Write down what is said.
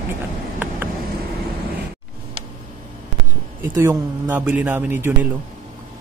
So, ito yung nabili namin ni Junel, oh.